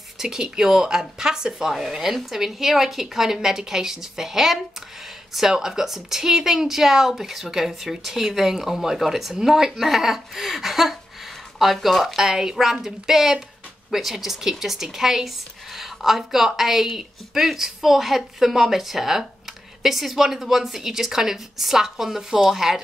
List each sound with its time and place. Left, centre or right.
0.2 s speech: centre